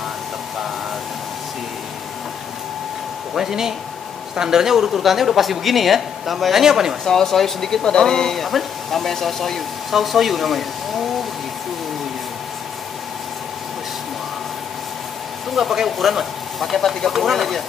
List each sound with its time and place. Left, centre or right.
3.3 s speech: centre
7.1 s speech: centre
15.5 s speech: centre
16.7 s speech: centre